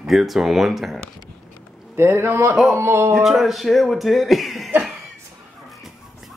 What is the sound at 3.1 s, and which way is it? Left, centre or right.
Speech, centre.